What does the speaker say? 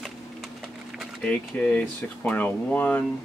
AK 6.01.